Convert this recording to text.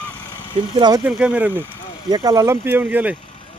किमतीला होते ना कमी रमी. एकाला लंपी येऊन गेले.